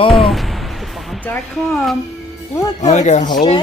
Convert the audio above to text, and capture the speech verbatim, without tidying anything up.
Oh. The bomb dot com. Look, oh, I got holes.